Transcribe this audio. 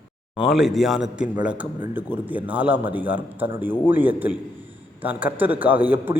மாலை தியானத்தின் விளக்கம் 2 கொரிந்தியர் 4ஆம் அதிகாரம். தன்னுடைய ஊழியத்தில் தான் கர்த்தருக்காக எப்படி